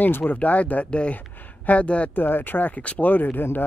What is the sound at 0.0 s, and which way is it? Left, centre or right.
Speech, left.